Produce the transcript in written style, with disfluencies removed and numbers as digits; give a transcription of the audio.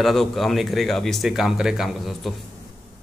तो काम नहीं करेगा, अभी इससे काम करे, काम कर दोस्तों।